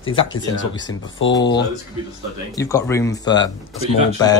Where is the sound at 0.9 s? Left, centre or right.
Left.